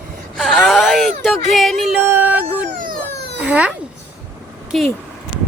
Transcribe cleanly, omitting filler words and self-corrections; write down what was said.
ওই তো খেয়ে নিল। গুড। হ্যাঁ, কি?